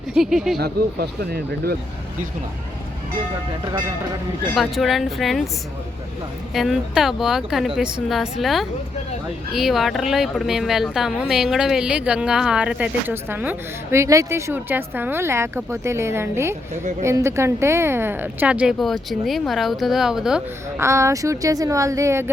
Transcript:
నాకు ఫస్ట్ నేను 2000 తీసుకున్నా. Enter Kata enter Kata. బా చూడండి ఫ్రెండ్స్, ఎంత బాగా కనిపిస్తుందో అసలు. ఈ వాటర్లో ఇప్పుడు మేము వెళ్తాము. మేము కూడా వెళ్ళి గంగా హారతి అయితే చూస్తాను. వీలైతే షూట్ చేస్తాను, లేకపోతే లేదండి. ఎందుకంటే ఛార్జ్ అయిపోవచ్చింది. మరి అవుతుందో అవదో. షూట్ చేసిన వాళ్ళ దగ్గర.